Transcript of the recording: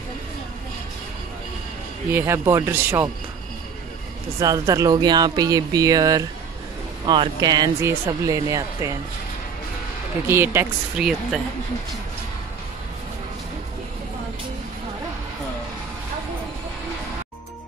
ये है border shop. तो ज़्यादातर लोग यहाँ पे ये बियर और कैंस ये सब लेने आते हैं क्योंकि ये टैक्स फ्री होता है।